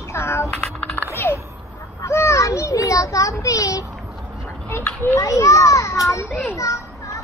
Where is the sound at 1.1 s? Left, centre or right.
Left.